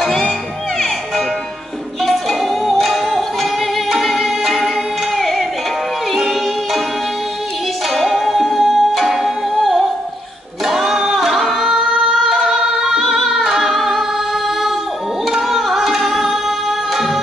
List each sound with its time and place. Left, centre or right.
0.7 s music: centre
7.9 s music: centre
11.9 s singing: right
12.2 s singing: centre
13.3 s music: centre
15.2 s music: centre